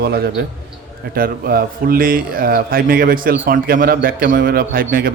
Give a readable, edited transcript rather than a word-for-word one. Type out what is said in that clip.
বলা যাবে। এটার fully 5 megapixel front camera, back camera 5 mega।